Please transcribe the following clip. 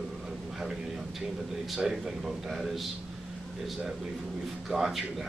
of having a young team. But the exciting thing about that is that we've gone through that.